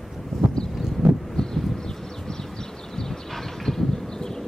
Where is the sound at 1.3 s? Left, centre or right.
Centre.